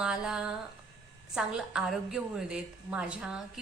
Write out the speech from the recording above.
मला चांगलं आरोग्य मिळू देत माझ्या.